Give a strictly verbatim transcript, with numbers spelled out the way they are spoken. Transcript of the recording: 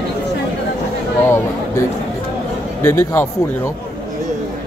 Oh, they, they nick her phone, you know.